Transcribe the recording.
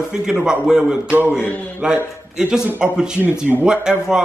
Thinking about where we're going. Like, it's just an opportunity, whatever.